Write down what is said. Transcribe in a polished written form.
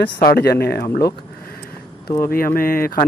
60 जने हैं हम लोग। तो अभी हमें खाने।